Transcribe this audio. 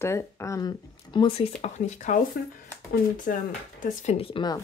muss ich es auch nicht kaufen. Und das finde ich immer.